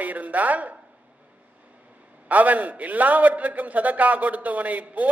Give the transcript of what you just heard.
இருந்தால் அவன் எல்லாவற்றுக்கும் சதக்கா கொடுத்தவனை.